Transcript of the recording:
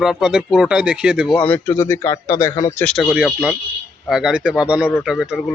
আপনাদের পুরোটাই দেখিয়ে দেবো। আমি একটু যদি কাঠটা দেখানোর চেষ্টা করি আপনার গাড়িতে বাঁধানো রোটাভেটরগুলো।